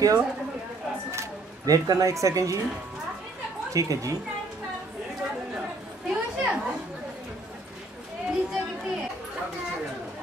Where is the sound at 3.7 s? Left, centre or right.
Right.